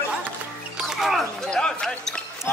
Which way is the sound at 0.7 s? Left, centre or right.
Centre.